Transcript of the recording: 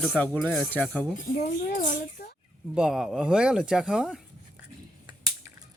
কাপগুলো, এবার চা খাবো। বন্ধুরা বলো তো। বাবা, হয়ে গেল চা খাওয়া।